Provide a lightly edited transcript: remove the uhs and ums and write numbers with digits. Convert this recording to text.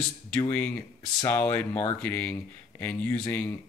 Just doing solid marketing and using